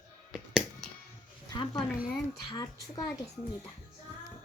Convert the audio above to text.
다음번에는 다 추가하겠습니다.